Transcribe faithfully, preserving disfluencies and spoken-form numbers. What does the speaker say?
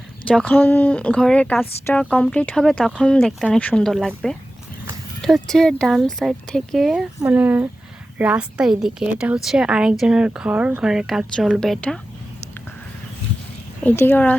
যখন ঘরের কাজটা কমপ্লিট হবে তখন দেখতে অনেক সুন্দর লাগবে। এটা হচ্ছে ডান সাইড থেকে মানে রাস্তা এদিকে, এটা হচ্ছে আরেকজনের ঘর, ঘরের কাজ চলবে এটা। এদিকেও।